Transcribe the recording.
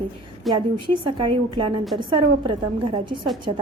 या दिवशी सकाळी उठल्यानंतर सर्वप्रथम घराची स्वच्छता.